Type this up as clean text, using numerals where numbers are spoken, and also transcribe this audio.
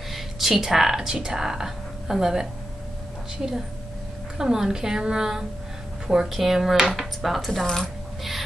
Cheetah, cheetah. I love it. Cheetah. Come on, camera. Poor camera. It's about to die.